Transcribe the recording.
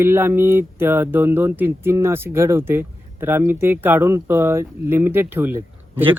आम्ही दोन दोन तीन तीन असे घड होते, तर आम्ही ते काढून लिमिटेड ठेवले. जे.